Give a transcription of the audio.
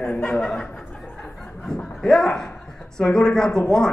And yeah, so I go to grab the wand.